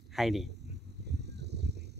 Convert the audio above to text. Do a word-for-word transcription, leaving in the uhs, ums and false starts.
ไฮ่นี่